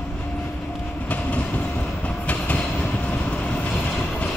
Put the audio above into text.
(no speech)